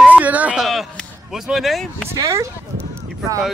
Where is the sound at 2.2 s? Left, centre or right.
Right.